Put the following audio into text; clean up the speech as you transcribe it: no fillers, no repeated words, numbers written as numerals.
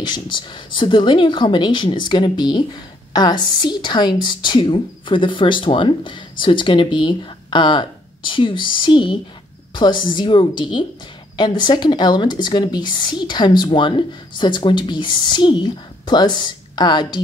So the linear combination is going to be C times 2 for the first one. So it's going to be 2C plus 0D. And the second element is going to be C times 1. So that's going to be C plus D.